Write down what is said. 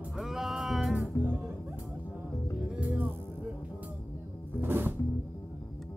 The line.